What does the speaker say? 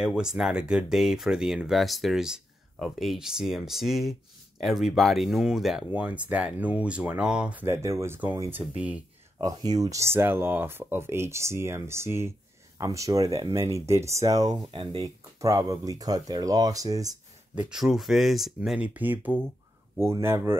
It was not a good day for the investors of HCMC. Everybody knew that once that news went off, that there was going to be a huge sell-off of HCMC. I'm sure that many did sell and they probably cut their losses. The truth is, many people will never